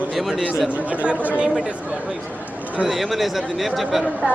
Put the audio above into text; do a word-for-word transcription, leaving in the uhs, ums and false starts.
ఏమండి వేశారు? అదే ఏమని వేశారు? దీన్ని ఏం చెప్పారు?